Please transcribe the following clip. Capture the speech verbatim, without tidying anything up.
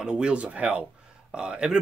On the wheels of hell. Uh, everybody.